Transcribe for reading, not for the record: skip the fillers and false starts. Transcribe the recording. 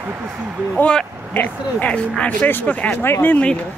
Or on Facebook at Lightning Leap.